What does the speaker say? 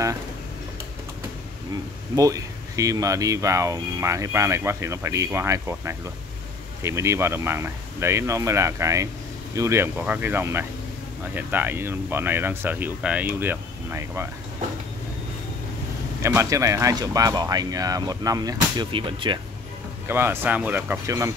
Bụi khi mà đi vào màng HEPA này các bác thì nó phải đi qua hai cột này luôn thì mới đi vào được màng này. Đấy nó mới là cái ưu điểm của các cái dòng này. Hiện tại những bọn này đang sở hữu cái ưu điểm này các bạn ạ. Em bán chiếc này 2,3 triệu bảo hành 1 năm nhé, chưa phí vận chuyển. Các bác ở xa mua đặt cọc trước 5.